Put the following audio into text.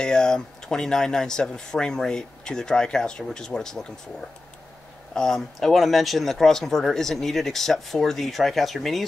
A 29.97 frame rate to the TriCaster, which is what it's looking for. I want to mention the cross converter isn't needed except for the TriCaster Mini,